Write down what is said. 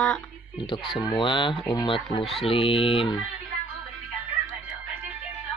Untuk semua umat muslim.